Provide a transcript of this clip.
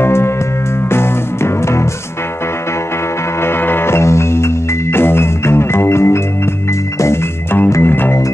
(no speech)